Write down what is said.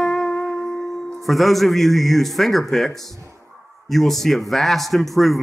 For those of you who use fingerpicks, you will see a vast improvement.